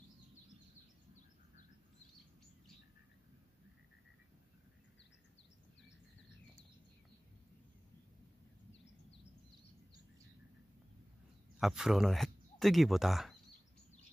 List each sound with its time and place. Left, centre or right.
11.5 s speech: centre